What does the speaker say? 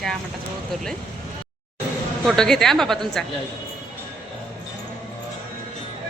त्या मठाजवळ उतरलोय. फोटो घेते हा बाबा तुमचा.